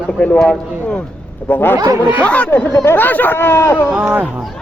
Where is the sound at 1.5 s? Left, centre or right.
Left.